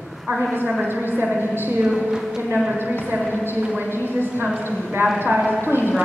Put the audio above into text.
Our hymn is number 372. Hymn number 372, When Jesus Comes to Be Baptized. Please rise.